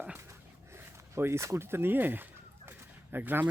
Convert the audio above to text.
ওই স্কুটিটা নিয়ে গ্রামে।